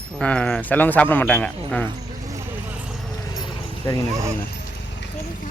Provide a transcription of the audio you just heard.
ஆ, சிலவங்க சாப்பிட மாட்டாங்க. ஆ, சரிங்கண்ணா, சரிங்கண்ணா.